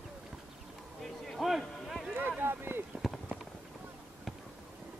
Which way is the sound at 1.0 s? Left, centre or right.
Centre.